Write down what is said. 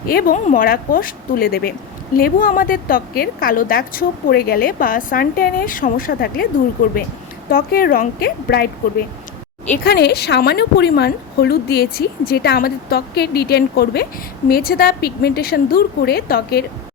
এবং মরা কোষ তুলে দেবে। লেবু আমাদের ত্বকের কালো দাগ ছোপ পড়ে গেলে বা সানট্যানের সমস্যা থাকলে দূর করবে, ত্বকের রঙকে ব্রাইট করবে। এখানে সামান্য পরিমাণ হলুদ দিয়েছি, যেটা আমাদের ত্বককে ডিটেন করবে, মেচেদা পিগমেন্টেশন দূর করে ত্বকের।